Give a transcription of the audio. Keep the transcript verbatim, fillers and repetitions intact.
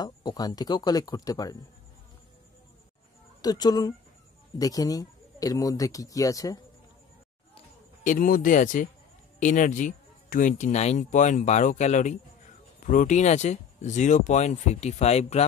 ওখান থেকেও কালেক্ট করতে পারেন। তো চলুন দেখে নিই এর মধ্যে কি কি আছে। এর মধ্যে আছে energy twenty nine point বারো ক্যালোরি, প্রোটিন আছে zero point fifty five gram.